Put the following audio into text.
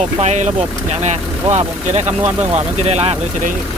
ไฟระบบอย่างเนี้ยเพราะว่าผมจะได้คำนวณเบื้องว่ามันจะได้ลากหรือจะได้